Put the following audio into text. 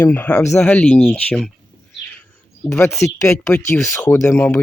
А взагалі нічим. 25 потів сходить, мабуть.